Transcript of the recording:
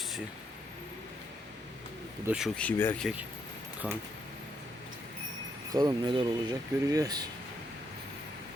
Bu da çok iyi bir erkek. Kan. Bakalım neler olacak, göreceğiz.